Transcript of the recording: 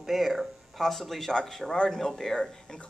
Possibly Jacques Gerard Milbert, and